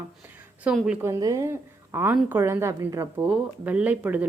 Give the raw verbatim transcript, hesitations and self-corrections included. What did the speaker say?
So உங்களுக்கு வந்து ஆண் குழந்தை அப்படின்றப்போ வெள்ளைப்படுதல்.